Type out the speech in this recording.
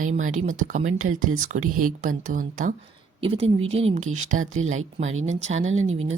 ಮಾಡಿ ಮತ್ತು ಕಮೆಂಟಲ್ಲಿ ತಿಳಿಸ್ಕೊಡಿ ಹೇಗೆ ಬಂತು ಅಂತ. ಇವತ್ತಿನ ವಿಡಿಯೋ ನಿಮಗೆ ಇಷ್ಟ ಆದರೆ ಲೈಕ್ ಮಾಡಿ. ನನ್ನ ಚಾನಲ್ನ ನೀವಿನ್ನೂ